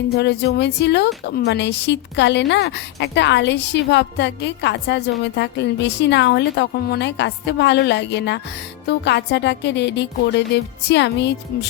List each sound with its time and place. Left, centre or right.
0.1 s speech: left